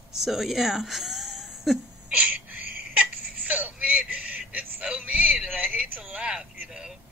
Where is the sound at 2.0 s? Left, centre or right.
Right.